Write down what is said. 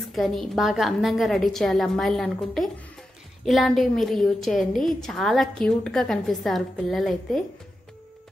కానీ బాగా అందంగా రెడీ చేయాలి అమ్మాయిలను అనుకుంటే ఇలాంటివి మీరు యూజ్ చేయండి. చాలా క్యూట్గా కనిపిస్తారు పిల్లలైతే.